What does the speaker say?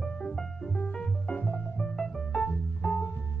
(no speech)